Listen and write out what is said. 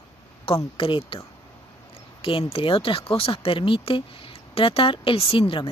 concreto, que entre otras cosas permite tratar el síndrome.